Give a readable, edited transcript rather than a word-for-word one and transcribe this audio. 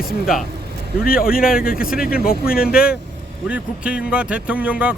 있습니다. 우리 어린아이가 이렇게 쓰레기를 먹고 있는데 우리 국회의원과 대통령과.